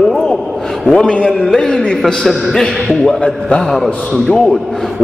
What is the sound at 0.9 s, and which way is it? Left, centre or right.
Speech, left.